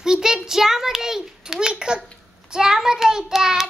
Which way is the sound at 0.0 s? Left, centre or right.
Centre.